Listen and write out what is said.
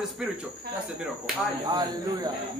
Spiritual. That's a miracle. Hallelujah.